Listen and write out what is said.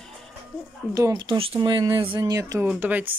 Дома, потому что майонеза нету. Давайте.